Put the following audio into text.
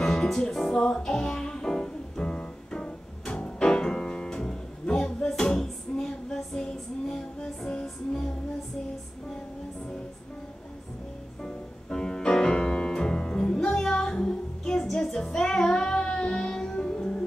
Into the fall air. Never cease, never cease, never cease, never cease, never cease, never cease. And New York is just a fair.